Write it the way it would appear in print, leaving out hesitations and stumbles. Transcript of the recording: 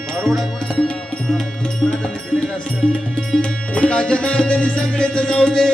भारुडात प्राधान्य दिलेलं असतं. एका जनार्दनी सगळेच जाऊ दे.